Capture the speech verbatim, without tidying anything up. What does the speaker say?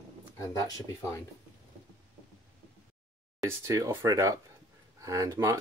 And that should be fine. Is to offer it up and mark.